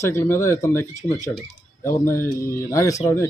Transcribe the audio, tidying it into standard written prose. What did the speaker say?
Cycle మీద ఇతను ఎక్కించుకుని వచ్చాడు. ఎవరిని, ఈ నాగేశ్వరరావుని.